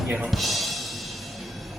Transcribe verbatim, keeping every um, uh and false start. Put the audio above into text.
เกียร์